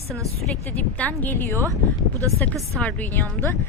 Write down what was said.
Sürekli dipten geliyor. Bu da sakız sardunyamdı.